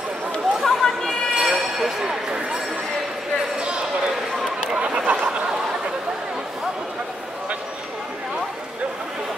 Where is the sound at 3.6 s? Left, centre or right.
Right.